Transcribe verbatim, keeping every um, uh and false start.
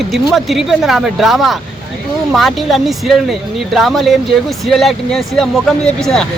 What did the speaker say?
దిమ్మ తిరిగిపోయింది ఆమె డ్రామా. ఇప్పుడు మా టీవీలో అన్ని సీరియల్ ఉన్నాయి, నీ డ్రామాలు ఏం చేయకు, సీరియల్ యాక్టింగ్ చేసి సీదా ముఖం మీద తెప్పించిన.